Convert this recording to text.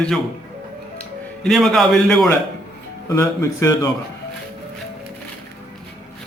നോക്കൂ. ഇനി നമുക്ക് അവിലിന്റെ കൂടെ ഒന്ന് മിക്സ് ചെയ്തിട്ട് നോക്കാം.